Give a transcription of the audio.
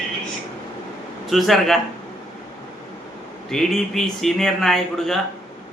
చూశారుగా, TDP senior నాయకుడిగా.